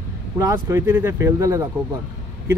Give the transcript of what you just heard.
पूण आज खंय तरी ते फेल जाले दाखोवपाक.